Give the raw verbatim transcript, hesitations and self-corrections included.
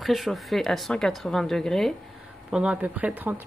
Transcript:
Préchauffé à cent quatre-vingts degrés pendant à peu près trente.